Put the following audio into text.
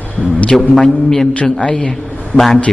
យប់មិញមានរឿងអីបានជា?